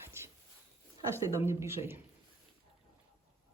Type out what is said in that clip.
Chodź tutaj do mnie bliżej.